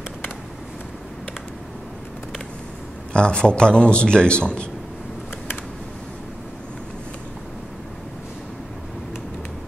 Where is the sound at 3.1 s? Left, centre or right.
Centre.